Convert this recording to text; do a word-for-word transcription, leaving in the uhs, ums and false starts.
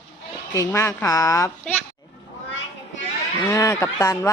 เก่งมากครับ อ่ากัปตันว่า